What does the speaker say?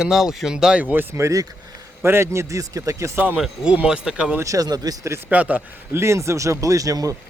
Оригінал Hyundai, 8 рік. Передні диски такі самі, гума ось така величезна, 235, лінзи вже в ближньому.